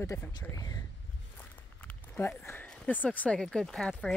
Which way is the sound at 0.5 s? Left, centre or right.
Left.